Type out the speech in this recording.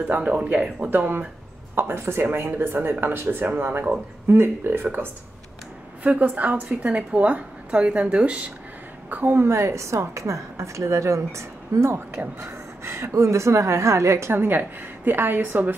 Lite andra oljor och de, ja, men får se om jag hinner visa nu, annars visar jag dem någon annan gång. Nu blir det frukost. Frukostoutfiten är på, tagit en dusch. Kommer sakna att glida runt naken under såna här härliga klänningar. Det är ju så.